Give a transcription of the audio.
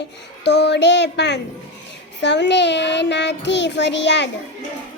તોડે પાન, સૌને એનાથી ફરિયાદ.